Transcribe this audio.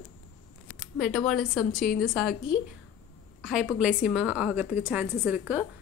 Metabolism changes ஆகி hypoglycaemia ஆகிறதுக்கு chances இருக்குது.